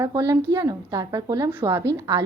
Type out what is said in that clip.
করলাম কি জানো? তারপর করলাম সোয়াবিন আলু।